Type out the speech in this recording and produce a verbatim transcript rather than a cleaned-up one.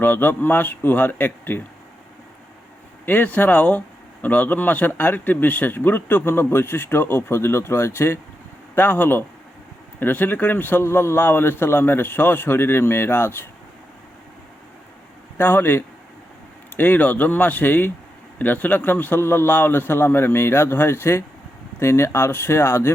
রজব মাস উহার একটি। এছাড়াও রজব মাসের আরেকটি বিশেষ গুরুত্বপূর্ণ বৈশিষ্ট্য ও ফজিলত রয়েছে, তা হল রসুল করিম সাল্লাহ সাল্লামের সশরীরে মেরাজ। তাহলে এই রজব মাসেই রসুল আকরম সাল্লাহ সাল্লামের মেরাজ হয়েছে। তিনি আরশে আজিম।